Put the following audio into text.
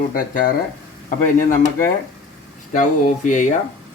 അച്ചാറ്. അപ്പോൾ ഇനി നമുക്ക് സ്റ്റൗ ഓഫ് ചെയ്യാം.